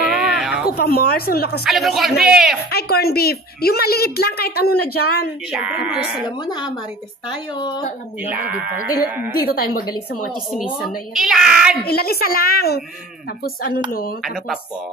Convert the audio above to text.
Ako pa, Mars. Ang lakas Alam mo, corned beef! Ay, corned beef. Yung maliit lang, kahit ano na dyan. Siyempre, Mars, alam mo na, marites tayo. Alam mo naman, di ba? Ganyan, dito tayo magaling sa mga chismisan na yan. Ilan? Ilan, isa lang. Tapos ano no? Ano pa po?